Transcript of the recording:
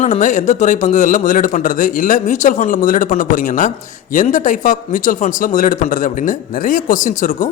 நம்ம எந்த துறை பங்குகளில் முதலீடு பண்ணுறது, இல்லை மியூச்சுவல் ஃபண்டில் முதலீடு பண்ண போகிறீங்கன்னா எந்த type of mutual ஃபண்ட்ஸில் முதலீடு பண்ணுறது அப்படின்னு நிறைய கொஸ்டின்ஸ் இருக்கும்.